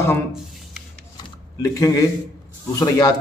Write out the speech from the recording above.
हम लिखेंगे, दूसरा याद।